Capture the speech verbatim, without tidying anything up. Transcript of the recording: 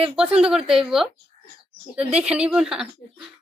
পছন্দ করতে হইব, তো দেখে নিব না।